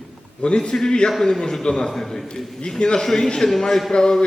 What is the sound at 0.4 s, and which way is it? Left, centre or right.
A man's voice, left.